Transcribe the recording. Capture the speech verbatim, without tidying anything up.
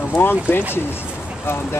Long benches um, that.